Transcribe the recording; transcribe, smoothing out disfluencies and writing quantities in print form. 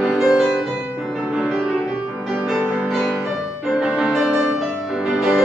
(no speech)